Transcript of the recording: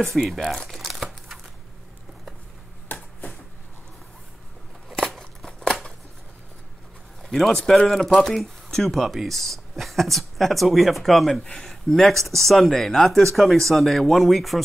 Feedback. You know what's better than a puppy? Two puppies. That's what we have coming next Sunday. Not this coming Sunday, 1 week from